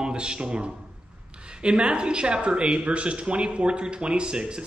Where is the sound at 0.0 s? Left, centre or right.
Right.